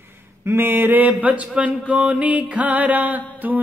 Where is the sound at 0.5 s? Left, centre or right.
Right.